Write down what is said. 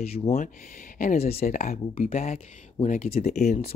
As you want. And as I said, I will be back when I get to the end.